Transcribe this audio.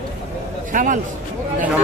সামান।